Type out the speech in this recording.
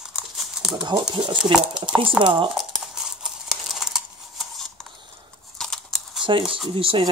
I've got the whole, it's going to be a piece of art. So if you see